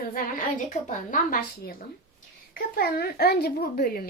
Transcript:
Hemen önce kapağından başlayalım. Kapağının önce bu bölümü.